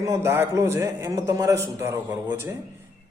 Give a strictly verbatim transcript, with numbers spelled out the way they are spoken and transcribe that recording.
નો દાખલો છે, એમાં તમારે સુધારો કરવો છે.